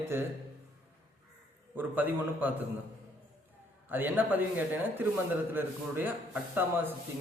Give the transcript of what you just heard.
ஒரு பதிவு ஒன்று பார்த்துருந்தோம். அது என்ன பதிவுன்னு கேட்டீங்கன்னா, திருமந்திரத்தில் இருக்கக்கூடிய அட்டமா சித்தி.